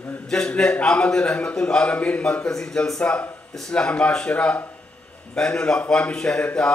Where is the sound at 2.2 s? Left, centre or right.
Centre.